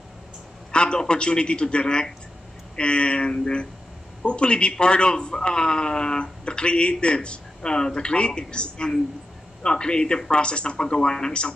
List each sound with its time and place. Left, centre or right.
0.7 s a man's voice: left